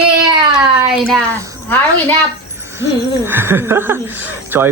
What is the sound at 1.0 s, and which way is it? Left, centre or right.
Speech, centre.